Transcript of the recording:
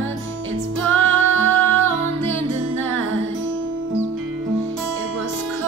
It's warm in the night. It was.